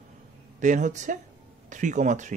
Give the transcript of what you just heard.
দেন হচ্ছে 3, 3।